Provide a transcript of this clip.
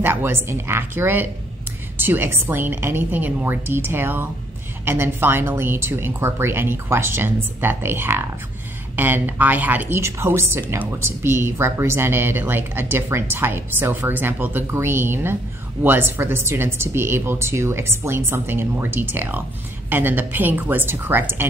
That was inaccurate, to explain anything in more detail, and then finally to incorporate any questions that they have. And I had each Post-it note be represented like a different type. So for example, the green was for the students to be able to explain something in more detail. And then the pink was to correct